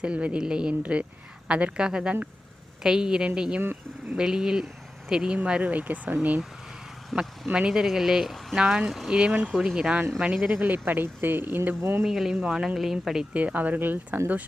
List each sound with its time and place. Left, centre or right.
0.0 s speech: right
7.4 s speech: centre
10.6 s speech: right
12.0 s speech: centre
13.3 s speech: right